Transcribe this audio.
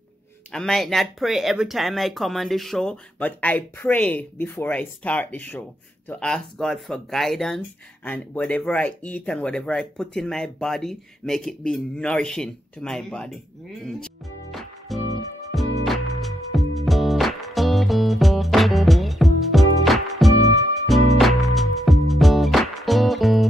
I might not pray every time I come on the show, but I pray before I start the show to ask God for guidance, and whatever I eat and whatever I put in my body, make it be nourishing to my body.